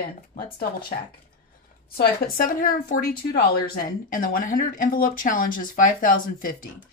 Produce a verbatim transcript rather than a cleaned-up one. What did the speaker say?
Let's double check. So I put seven hundred forty-two dollars in, and the one hundred envelope challenge is five thousand fifty.